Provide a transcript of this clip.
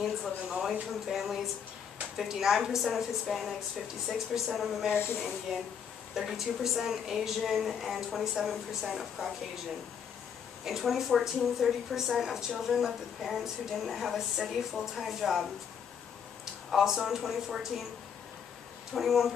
Live in low-income families, 59% of Hispanics, 56% of American Indian, 32% Asian, and 27% of Caucasian. In 2014, 30% of children lived with parents who didn't have a steady full-time job. Also in 2014, 21%